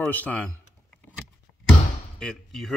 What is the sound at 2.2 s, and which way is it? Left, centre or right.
Speech, centre.